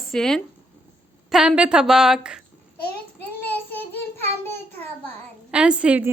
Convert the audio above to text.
Pembe tabak. Evet, benim en sevdiğim pembe tabak. En sevdiğin.